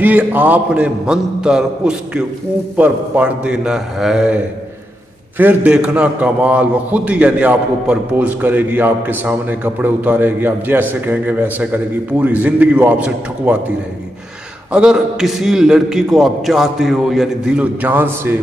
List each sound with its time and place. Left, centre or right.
0.0 s a man's voice: centre
5.4 s a man's voice: centre
14.7 s a man's voice: centre